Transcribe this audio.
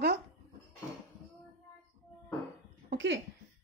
Okay.